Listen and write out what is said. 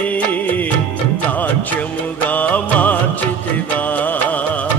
నాట్యముగా మార్చితివా.